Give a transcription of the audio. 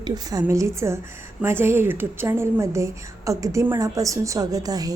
YouTube फॅमिलीचं माझ्या या यूट्यूब चॅनेलमध्ये अगदी मनापासून स्वागत आहे.